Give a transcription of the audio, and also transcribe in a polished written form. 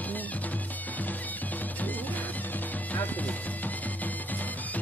Absolutely.